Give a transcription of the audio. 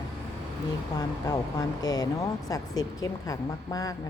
มีความเก่าความแก่เนาะศักดิ์สิทธิ์เข้มขลังมากๆนะ